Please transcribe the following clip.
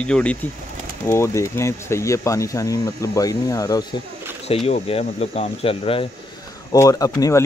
जोड़ी थी वो देख लें, सही है, पानी शानी मतलब बाहर नहीं आ रहा उससे, सही हो गया है, मतलब काम चल रहा है। और अपने वाली।